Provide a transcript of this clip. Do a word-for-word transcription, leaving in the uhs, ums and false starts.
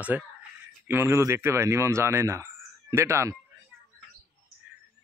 আছে। ইমন কিন্তু দেখতে পায়নি, ইমন জানে না। দে টান।